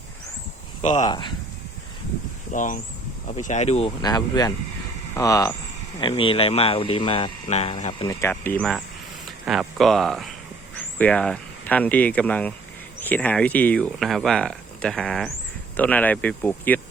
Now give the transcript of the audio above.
ก็ ลองเอาไปใช้ดูนะครับเพื่อนๆ ก็ไม่มีอะไรมากวันนี้มานานะครับบรรยากาศดีมาก นะครับ ก็ เผื่อท่านที่กำลังคิดหาวิธีอยู่นะครับ ว่าจะหาต้นอะไรไปปลูกยึด